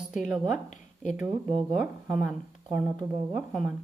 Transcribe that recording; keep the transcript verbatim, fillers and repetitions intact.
লগত এইটোৰ বৰ্গৰ সমান, কৰ্ণটোৰ বৰ্গৰ সমান।